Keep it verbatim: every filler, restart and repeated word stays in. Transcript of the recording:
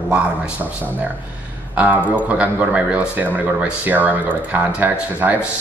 A lot of my stuff's on there. Uh, real quick, I can go to my real estate. I'm gonna go to my C R M and go to contacts because I have